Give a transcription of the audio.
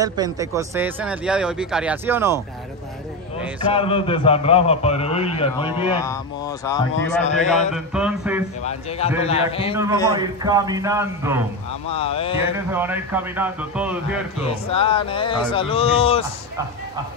El Pentecostés en el día de hoy, vicarial, ¿sí o no? Claro, padre. Dos Carlos de San Rafa, padre William, muy bien. Vamos, Aquí van llegando entonces. Van llegando. Desde aquí nos vamos a ir caminando. Vamos a ver. ¿Quiénes se van a ir caminando? Todos, ¿cierto? Aquí están, saludos.